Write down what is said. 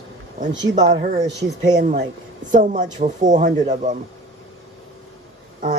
When she bought hers, she's paying like so much for 400 of them.